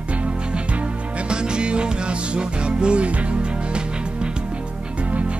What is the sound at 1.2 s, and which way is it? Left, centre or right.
Music, right.